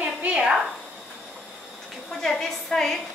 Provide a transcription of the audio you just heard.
Pia tukikuja this side.